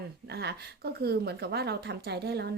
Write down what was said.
นะคะ ก็คือเหมือนกับว่าเราทำใจได้แล้ว